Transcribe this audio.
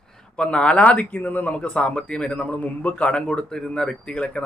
അപ്പം നാലാ ദിക്കിൽ നിന്ന് നമുക്ക് സാമ്പത്തികം വരും. നമ്മൾ മുമ്പ് കടം കൊടുത്തിരുന്ന വ്യക്തികളൊക്കെ.